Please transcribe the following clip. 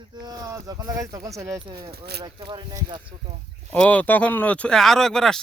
তো যখন লাগাইছি তখন চলে আসে, ওই রাখতে পারি নাই, গাছ ছোট। ও, তখন আরও একবার আসছে।